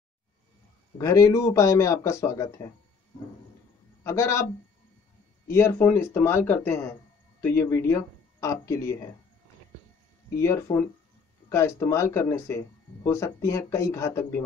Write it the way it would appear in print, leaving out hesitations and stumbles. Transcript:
घरेलू उपाय में आपका स्वागत है। अगर आप ईयरफोन इस्तेमाल करते हैं तो ये वीडियो आपके लिए है। ईयरफोन का इस्तेमाल करने से हो सकती हैं कई घातक बीमारियां।